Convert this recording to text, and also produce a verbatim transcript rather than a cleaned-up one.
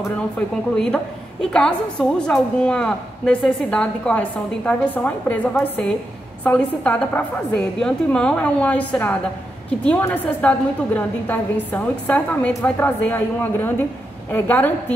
Obra não foi concluída e caso surja alguma necessidade de correção de intervenção, a empresa vai ser solicitada para fazer. De antemão, é uma estrada que tinha uma necessidade muito grande de intervenção e que certamente vai trazer aí uma grande é, garantia.